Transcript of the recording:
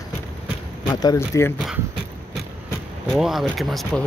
Matar el tiempo. O a ver qué más puedo.